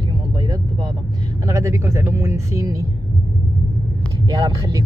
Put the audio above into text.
اليوم والله الا الضبابه. أنا غادا بكم زعما مونسيني، يلا مخليكم.